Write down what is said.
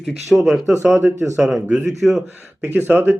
Kişi olarak da Saadettin Saran gözüküyor. Peki Saadettin